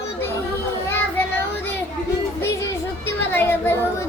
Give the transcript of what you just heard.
বেশি শক্তি বাড়াই গেছে।